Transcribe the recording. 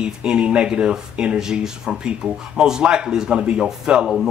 Any negative energies from people, most likely it's going to be your fellow.